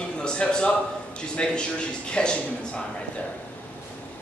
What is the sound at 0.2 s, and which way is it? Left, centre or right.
A man's voice, centre.